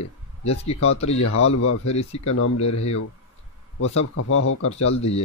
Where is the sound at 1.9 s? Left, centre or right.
Centre.